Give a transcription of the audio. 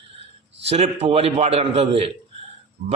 சிறப்பு வழிபாடு நடந்தது.